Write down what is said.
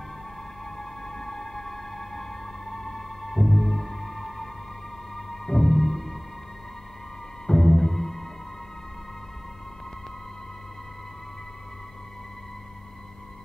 (no speech)